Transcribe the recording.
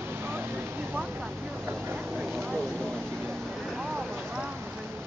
Oh, he walks on here every night. All around.